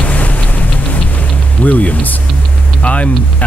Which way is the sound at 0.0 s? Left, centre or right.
Left.